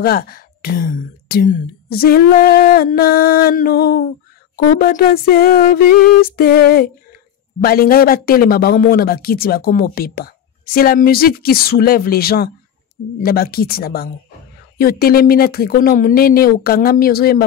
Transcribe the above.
Kaka tum tum, zela nano kobanda service te. Balinga ye batelema bango moko na bakiti, bakoma opepa. C'est la musique qui soulève les gens na bakiti na bango. Yo otelemi na tricot na monene, okangami, ozoyemba.